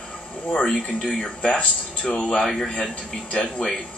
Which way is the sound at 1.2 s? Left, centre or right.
Left.